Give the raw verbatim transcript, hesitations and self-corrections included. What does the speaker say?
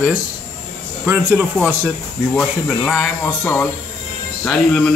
This, put it to the faucet. We wash it with lime or salt. That eliminates.